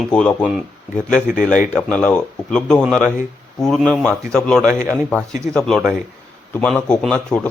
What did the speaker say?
Pole आपण घेतल्यास इथे लाईट आपल्याला उपलब्ध होणार आहे. पूर्ण मातीचा प्लॉट आहे आणि भातशेतीचा प्लॉट आहे. तुम्हाला कोकणात छोटं.